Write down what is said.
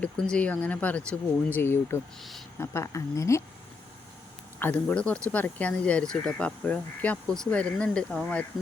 എടുക്കും ചെയ്യും, അങ്ങനെ പറിച്ച് പോവുകയും ചെയ്യും കേട്ടോ. അപ്പം അങ്ങനെ അതും കൂടെ കുറച്ച് പറിക്കാമെന്ന് വിചാരിച്ചു കേട്ടോ. അപ്പോൾ അപ്പോഴേക്കും അപ്പൂസ് വരുന്നുണ്ട്. അവൻ വരുന്ന.